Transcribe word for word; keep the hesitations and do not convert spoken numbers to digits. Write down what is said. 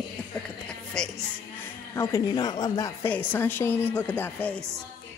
Look at that face. How can you not love that face, huh, Shani? Look at that face.